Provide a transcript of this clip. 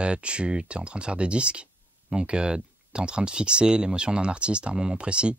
Tu es en train de faire des disques, donc tu es en train de fixer l'émotion d'un artiste à un moment précis.